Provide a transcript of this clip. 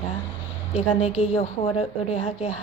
네가 내게 여호와를 의뢰하게.